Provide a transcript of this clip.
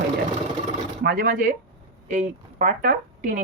হয়ে যায়। মাঝে মাঝে এই পাড়টা টেনে।